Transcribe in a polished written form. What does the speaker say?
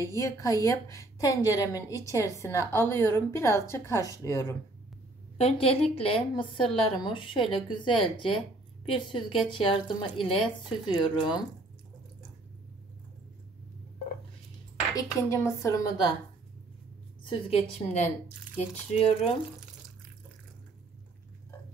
Yıkayıp tenceremin içerisine alıyorum. Birazcık haşlıyorum. Öncelikle mısırlarımı şöyle güzelce bir süzgeç yardımı ile süzüyorum. İkinci mısırımı da süzgecimden geçiriyorum.